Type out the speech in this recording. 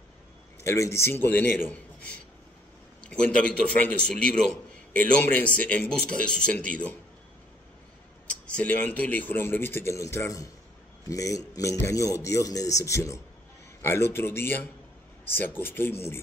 El 25 de enero, cuenta Víctor Frankl en su libro El hombre en busca de su sentido, se levantó y le dijo al hombre: ¿viste que no entraron? Me engañó, Dios me decepcionó. Al otro día se acostó y murió.